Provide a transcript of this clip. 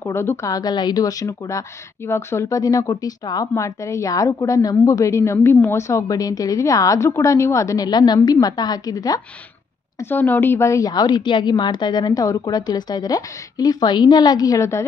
ಕೊಡೋದಕ್ಕಾಗಲ್ಲ 5 ವರ್ಷವೂ ಕೂಡ. ಇವಾಗ ಸ್ವಲ್ಪ ದಿನ ಕೊಟ್ಟು ಸ್ಟಾಪ್ ಮಾಡ್ತಾರೆ. ಯಾರು ಕೂಡ ನಂಬಬೇಡಿ, ನಂಬಿ ಮೋಸ ಹೋಗಬೇಡಿ ಅಂತ ಹೇಳಿದ್ವಿ. ಆದರೂ ಕೂಡ ನೀವು ಅದನ್ನೆಲ್ಲ ನಂಬಿ ಮತ ಹಾಕಿದ್ದೀರಾ. ಸೊ ನೋಡಿ ಇವಾಗ ಯಾವ ರೀತಿಯಾಗಿ ಮಾಡ್ತಾ ಇದ್ದಾರೆ ಅಂತ ಅವರು ಕೂಡ ತಿಳಿಸ್ತಾ ಇದ್ದಾರೆ. ಇಲ್ಲಿ ಫೈನಲ್ ಆಗಿ ಹೇಳೋದಾದರೆ.